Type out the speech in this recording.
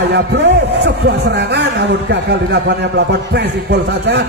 Ya bro, sebuah serangan namun gagal dilakukannya, melakukan pressing ball saja.